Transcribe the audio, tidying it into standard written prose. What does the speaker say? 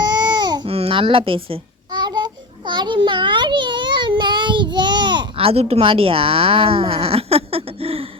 ம், நல்லா பேசு. அது விட்டு மாடியா?